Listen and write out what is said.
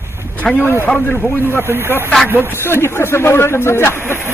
장혜원이 사람들을 보고 있는 것 같으니까 딱 멈추더니 오늘 진짜.